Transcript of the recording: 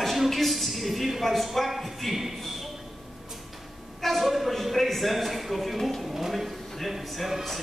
Imagina o que isso significa para os quatro filhos. Casou depois de 3 anos que ficou viúvo, um homem, né, um servo do